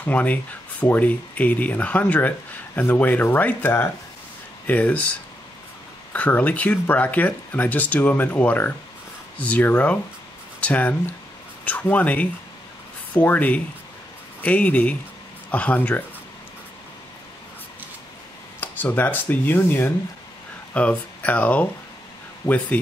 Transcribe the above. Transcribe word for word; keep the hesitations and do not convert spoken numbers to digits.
twenty, forty, eighty, and a hundred. And the way to write that is curly cued bracket, and I just do them in order. zero, ten, twenty, forty, eighty, a hundred. So that's the union of L with the